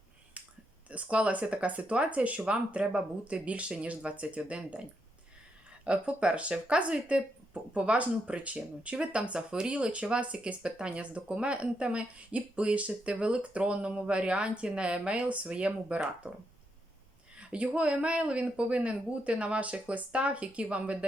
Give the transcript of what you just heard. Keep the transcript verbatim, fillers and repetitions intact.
Склалася така ситуація, що вам треба бути більше, ніж двадцять один день. Е, По-перше, вказуйте п- поважну причину. Чи ви там захворіли, чи у вас якесь питання з документами, і пишете в електронному варіанті на емейл своєму Berater у. Його емейл, він повинен бути на ваших листах, які вам видають.